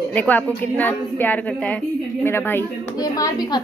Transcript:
देखो आपको कितना प्यार करता है मेरा भाई। ये मार भी खाता।